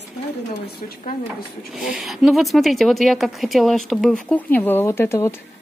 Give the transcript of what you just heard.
Стариновый, с сучками, без сучков. Ну вот смотрите, вот я как хотела, чтобы в кухне было вот это вот.